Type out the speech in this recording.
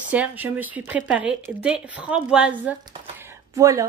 Je me suis préparé des framboises. Voilà.